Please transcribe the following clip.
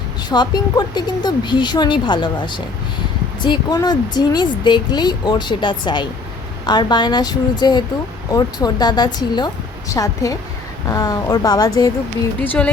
Shopping করতে কিন্তু ভীষণই ভালোবাসে, যে কোনো জিনিস দেখলেই ওর সেটা চাই। আর বায়না শুরু, যেহেতু ওর ছোট দাদা ছিল সাথে, ওর বাবা যেহেতু ডিউটি চলে।